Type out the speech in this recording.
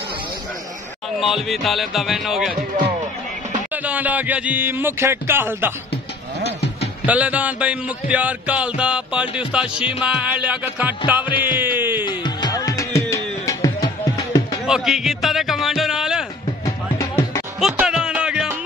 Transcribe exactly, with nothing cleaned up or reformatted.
मौलवी तालिब दा विन हो गया जी। दांद आ गया जी मुखे काल दा। तले दांद भाई मुख्तियार काल दा, party Ustad शीमा and Liaquat Khan Tawari. ओ की कीता ते कमांडो नाल। उत्ते दांद आ गया।